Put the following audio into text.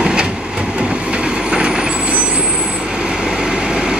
(no speech)